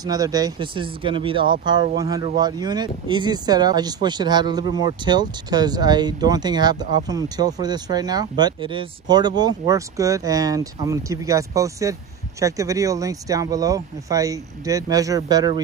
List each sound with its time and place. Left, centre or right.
0.0 s speech: centre